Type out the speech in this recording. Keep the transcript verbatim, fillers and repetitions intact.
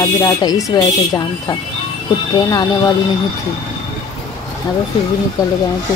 भी रहा था, इस वजह से जाम था, कुछ ट्रेन आने वाली नहीं थी। यहाँ पर फिर भी निकल गए।